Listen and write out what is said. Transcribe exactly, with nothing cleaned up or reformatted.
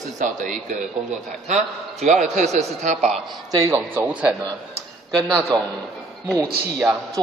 制造的一个工作台。它主要的特色是它把这一种轴承啊，跟那种木器啊做。